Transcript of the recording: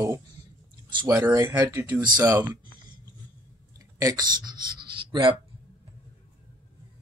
Sweater. I had to do some extra.